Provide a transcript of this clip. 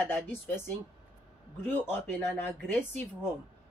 That this person grew up in an aggressive home.